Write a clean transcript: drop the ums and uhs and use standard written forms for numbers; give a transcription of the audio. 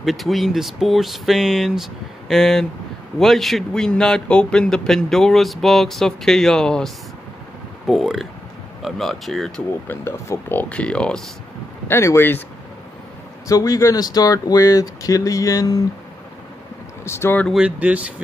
Between the sports fans, and why should we not open the Pandora's box of chaos? Boy, I'm not here to open the football chaos. Anyways, so we're gonna start with Killian. Start with this.